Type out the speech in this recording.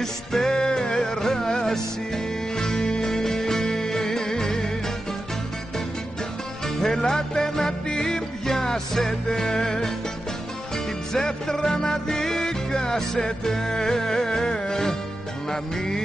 Περάσει. Ελάτε να την πιάσετε, την ψεύτρα να δικάσετε, να μην